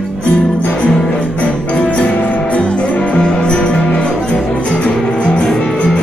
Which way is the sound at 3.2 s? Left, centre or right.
Left.